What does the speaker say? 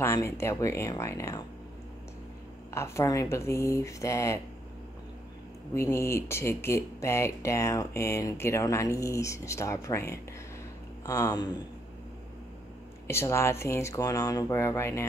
Climate that we're in right now. I firmly believe that we need to get back down and get on our knees and start praying. It's a lot of things going on in the world right now.